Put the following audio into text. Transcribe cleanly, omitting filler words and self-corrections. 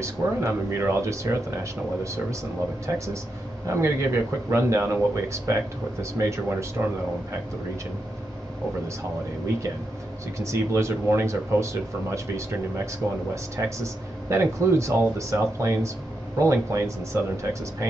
Skwira, and I'm a meteorologist here at the National Weather Service in Lubbock, Texas. I'm going to give you a quick rundown on what we expect with this major winter storm that will impact the region over this holiday weekend. So you can see blizzard warnings are posted for much of eastern New Mexico and West Texas. That includes all of the South Plains, Rolling Plains, and southern Texas.